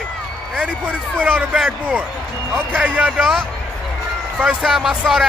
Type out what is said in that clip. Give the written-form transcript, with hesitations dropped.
And he put his foot on the backboard. Okay, young dog. First time I saw that.